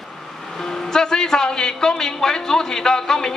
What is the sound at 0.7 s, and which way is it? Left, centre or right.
A man's voice, centre.